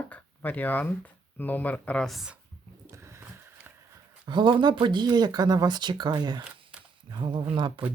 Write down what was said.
Варіант номер раз. Головна подія, яка на вас чекає. Головна подія.